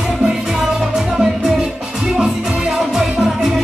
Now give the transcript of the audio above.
Empeñado, me voy a vender. Mi bolsillo voy a romper para que.